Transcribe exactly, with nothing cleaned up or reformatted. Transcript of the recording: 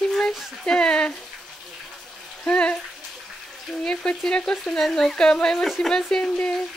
ました。はい。いや、こちらこそ何のお構いもしませんで。